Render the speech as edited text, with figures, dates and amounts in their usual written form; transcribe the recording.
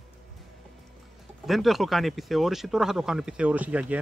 Δεν το έχω κάνει επιθεώρηση, τώρα θα το κάνω επιθεώρηση για γέννα.